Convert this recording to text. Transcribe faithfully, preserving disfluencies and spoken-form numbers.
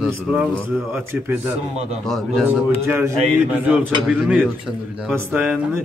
İspravnost A C P-dədir. Sınmadan. O gərginliyi düz ölçə bilmir. Ölçəndə bir dənə Постоянно.